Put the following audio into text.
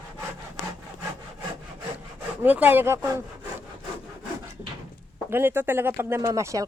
Hindi talaga kung ganito talaga pag namamasyal.